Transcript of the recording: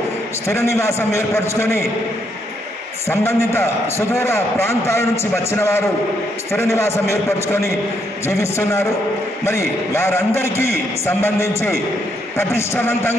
స్థిర నివాసం ఏర్పరచుకొని సంబంధిత సుదూర ప్రాంతాల నుంచి వచ్చిన వారు స్థిర నివాసం ఏర్పరచుకొని జీవిస్తున్నారు. మరి వారందరికీ సంబంధించి పటిష్టవంతంగా.